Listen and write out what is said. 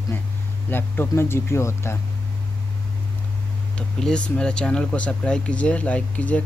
Laptop में GPU होता है। तो प्लीज़ मेरे चैनल को सब्सक्राइब कीजिए, लाइक कीजिए।